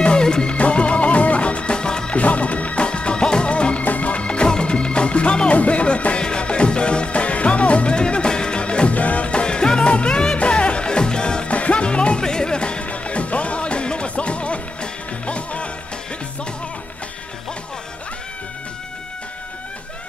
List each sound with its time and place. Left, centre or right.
0.0 s music: left
2.1 s music: left
3.8 s music: left